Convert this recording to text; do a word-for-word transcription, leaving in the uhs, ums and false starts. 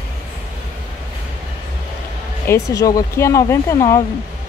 Esse jogo aqui é noventa e nove.